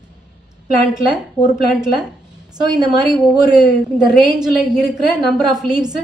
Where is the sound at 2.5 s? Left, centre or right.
Centre.